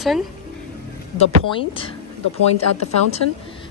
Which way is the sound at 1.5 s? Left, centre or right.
Centre.